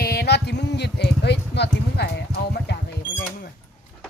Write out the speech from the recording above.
น็อตที่มึงยึดเอ้ยน็อตที่มึงไอ้เอามาจากไอ้พ่อใหญ่มึงอะ